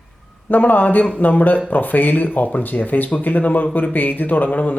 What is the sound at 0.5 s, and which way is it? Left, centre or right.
Speech, left.